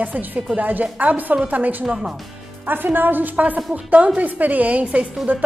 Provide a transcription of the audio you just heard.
Essa dificuldade é absolutamente normal. Afinal, a gente passa por tanta experiência, estuda